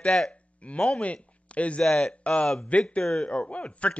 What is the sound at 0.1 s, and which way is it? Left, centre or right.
Speech, centre.